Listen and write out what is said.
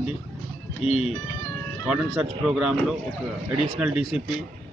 ఈ cordon search ప్రోగ్రాంలో ఒక అడిషనల్ డీసీపీ.